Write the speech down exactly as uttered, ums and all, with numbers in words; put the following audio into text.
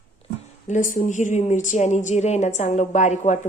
लसूण, हिरवी मिरची आणि जिरे आहे ना चांगलं बारीक वाटून.